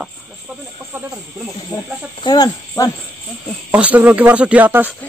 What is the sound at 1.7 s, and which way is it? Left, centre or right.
Speech, left.